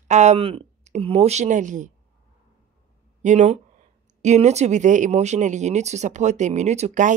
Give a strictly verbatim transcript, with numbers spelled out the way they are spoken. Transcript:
Um, emotionally, you know, you need to be there emotionally. You need to support them. You need to guide.